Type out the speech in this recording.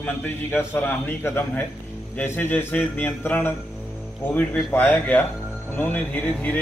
मुख्यमंत्री जी का सराहनीय कदम है। जैसे जैसे नियंत्रण कोविड पे पाया गया, उन्होंने धीरे धीरे।